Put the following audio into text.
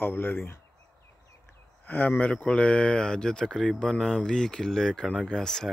مقابلے دیاں۔ ایہہ میرے کول اج تقریباً 20 کلے کنک اے۔